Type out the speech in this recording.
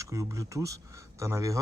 Bluetooth та навігація.